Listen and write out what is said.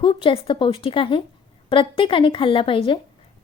खूप जास्त पौष्टिक आहे, प्रत्येकाने खाल्ला पाहिजे.